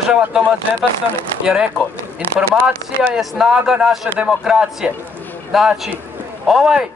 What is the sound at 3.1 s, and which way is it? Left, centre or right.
A man's voice, centre.